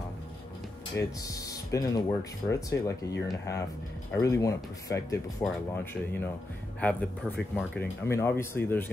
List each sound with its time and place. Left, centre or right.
0.9 s speech: centre
6.8 s speech: centre